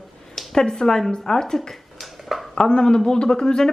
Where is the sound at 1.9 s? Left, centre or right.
Centre.